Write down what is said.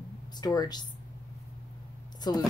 storage solution.